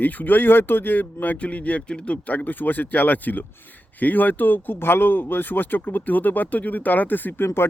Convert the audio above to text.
এই সুজয়ই হয়তো যে অ্যাকচুয়ালি তো আগে তো সুভাষের চেলা ছিল, সেই হয়তো খুব ভালো সুভাষ চক্রবর্তী হতে পারতো যদি তার হাতে সিপিএম পার্টি।